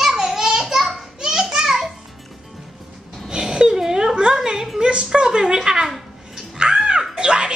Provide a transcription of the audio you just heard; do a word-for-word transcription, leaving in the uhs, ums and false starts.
Hello, my name is Strawberry Eye. Ah!